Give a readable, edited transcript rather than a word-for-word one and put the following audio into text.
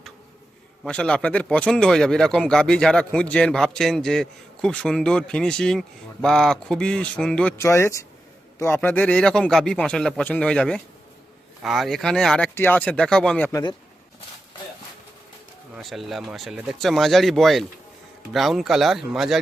মাশাআল্লাহ আপনাদের পছন্দ হয়ে যাবে। এরকম গাবি যারা খুঁজছেন, ভাবছেন যে খুব সুন্দর ফিনিশিং বা খুবই সুন্দর চয়েস, তো আপনাদের এইরকম গাবি মাশাআল্লাহ পছন্দ হয়ে যাবে। আর এখানে আর একটি আছে, দেখাবো আমি আপনাদের। মাশাআল্লাহ মাশাআল্লাহ, দেখছো মাঝারি boil, brown colour, মাঝারি।